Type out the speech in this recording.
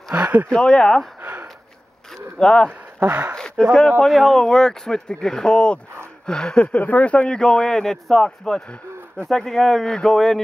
So yeah. It's kind of funny how it works with the cold. The first time you go in, it sucks, but the second time you go in,